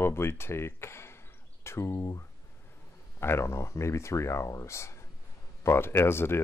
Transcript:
Probably take 2, I don't know, maybe 3 hours. But as it